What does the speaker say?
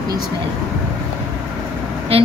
Snell. And